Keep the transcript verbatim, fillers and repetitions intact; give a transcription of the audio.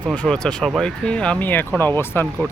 শুভেচ্ছা সবাইকে। আমি এখন অবস্থান করছি।